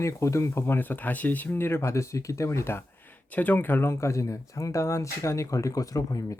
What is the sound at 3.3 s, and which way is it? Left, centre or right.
Speech, left.